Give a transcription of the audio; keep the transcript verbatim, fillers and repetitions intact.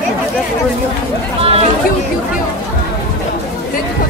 Q Q Q.